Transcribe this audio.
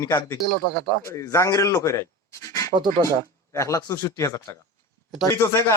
কাক দেখি। গেল টাকাটা? ওই জাহাঙ্গীরের লোকেরাই। কত টাকা? 1,64,000 টাকা। এটা। এই তো।